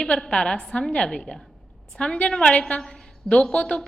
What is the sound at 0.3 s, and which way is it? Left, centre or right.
A woman's voice, left.